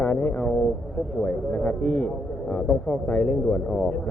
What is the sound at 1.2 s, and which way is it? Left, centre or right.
Speech, centre.